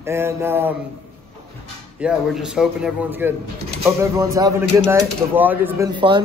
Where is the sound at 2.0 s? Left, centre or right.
Centre.